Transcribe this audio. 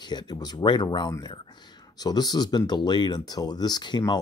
kit. It was right around there. So this has been delayed until this came out.